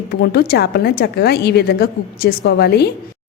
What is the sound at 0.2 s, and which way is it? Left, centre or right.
A woman's voice, left.